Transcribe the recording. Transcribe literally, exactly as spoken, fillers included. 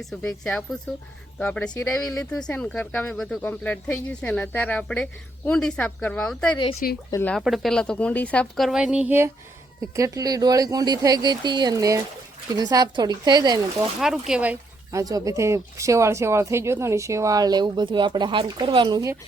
શુભેચ્છા આપું છું. તો આપણે શિરાવી લીધું છે ને ઘરકામે બધું કમ્પ્લીટ થઈ ગયું છે ને અત્યારે આપણે કુંડી સાફ કરવા આવતા રહીએ છીએ. એટલે આપણે પહેલાં તો કુંડી સાફ કરવાની છે. તો કેટલી ડોળી કુંડી થઈ ગઈ હતી અને કીધું સાફ થોડીક થઈ જાય ને તો સારું કહેવાય. આ જો બધે શેવાળ શેવાળ થઈ ગયો હતો ને, શેવાળ એવું બધું આપણે સારું કરવાનું છે.